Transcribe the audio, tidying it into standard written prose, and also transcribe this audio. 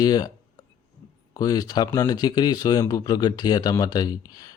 કોઈ સ્થાપના નથી કરી, સ્વયંભૂ પ્રગટ થયા હતા માતાજી.